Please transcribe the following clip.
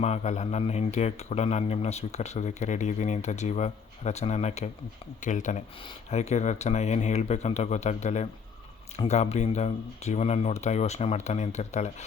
ಆಗಲ್ಲ, ನನ್ನ ಹೆಂಡತಿಯಾಗಿ ಕೂಡ ನಾನು ನಿಮ್ಮನ್ನ ಸ್ವೀಕರಿಸೋದಕ್ಕೆ ರೆಡಿ ಇದ್ದೀನಿ ಅಂತ ಜೀವ ರಚನಾನ ಕೇಳ್ತಾನೆ. ಅದಕ್ಕೆ ರಚನಾ ಏನು ಹೇಳಬೇಕಂತ ಗೊತ್ತಾಗ್ದಲೆ ಗಾಬರಿಯಿಂದ ಜೀವನ ನೋಡ್ತಾ ಯೋಚನೆ ಮಾಡ್ತಾನೆ ಅಂತಿರ್ತಾಳೆ.